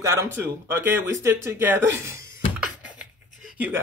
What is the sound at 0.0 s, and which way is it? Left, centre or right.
Speech, centre.